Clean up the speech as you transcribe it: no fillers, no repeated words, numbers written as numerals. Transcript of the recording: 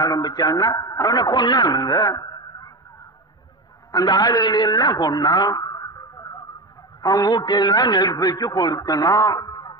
ஆரம்பிச்சான்னா அவனை கொன்னானுங்க. அந்த ஆளுகளை எல்லாம் கொன்னான். அவன் வீட்டையெல்லாம் நெருப்பு வச்சு கொளுத்தணும்.